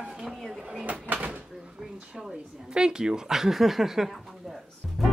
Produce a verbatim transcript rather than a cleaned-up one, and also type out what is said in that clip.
Any of the green pepper or green chilies in. Thank you. That one does.